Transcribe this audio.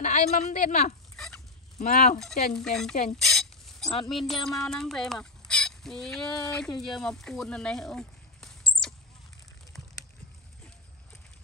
ដាក់ឲ្យមុំទៀតមក មកចេញចេញចេញ អត់មានយកមកហ្នឹងទេមក នេះជួយយកមកពួននៅនេះអូ។